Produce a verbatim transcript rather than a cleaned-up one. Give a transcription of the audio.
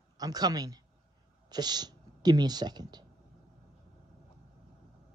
I'm coming. Just give me a second.